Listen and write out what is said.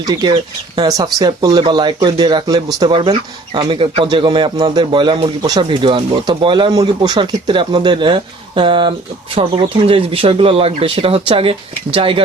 চ্যানেলটিকে সাবস্ক্রাইব করলে বা লাইক করে দিয়ে রাখলে বুঝতে পারবেন আমি পর্যায়ক্রমে আপনাদের ব্রয়লার মুরগি পোষার ভিডিও আনবো। তো ব্রয়লার মুরগি পোষার ক্ষেত্রে আপনাদের সর্বপ্রথম যে বিষয়গুলো লাগবে সেটা হচ্ছে আগে জায়গা।